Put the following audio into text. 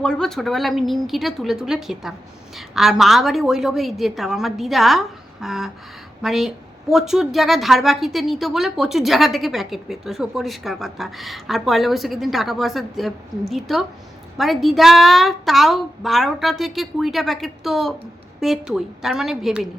বলবো, ছোটোবেলায় আমি নিমকিটা তুলে তুলে খেতাম। আর মা বাড়ি ওই লোভেই যেতাম। আমার দিদা মানে প্রচুর জায়গায় ধার বাকিতে নিত বলে প্রচুর জায়গা থেকে প্যাকেট পেতো, সো পরিষ্কার কথা। আর পয়লা বৈশাখের দিন টাকা পয়সা দিত, মানে দিদা তাও 12টা থেকে 20টা প্যাকেট তো পেতোই, তার মানে ভেবে নিস।